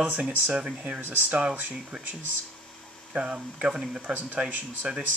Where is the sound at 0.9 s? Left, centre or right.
Right.